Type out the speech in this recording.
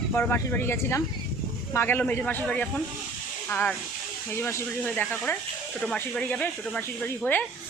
বড় মাসির বাড়ি গেছিলাম, মা গেল মেজো মাসির বাড়ি এখন। আর মেজো মাসির বাড়ি হয়ে দেখা করে ছোটো মাসির বাড়ি যাবে, ছোটো মাসির বাড়ি হয়ে।